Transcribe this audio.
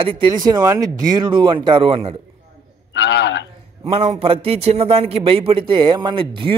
అది తెలిసిన వాడిని ధీరుడు అంటారు అన్నాడు. మనం ప్రతి చిన్నదానికి భయపడితే మన.